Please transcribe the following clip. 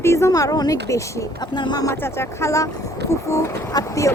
Nepotism আরও অনেক বেশি। আপনার মামা, চাচা, খালা, ফুফু, আত্মীয়।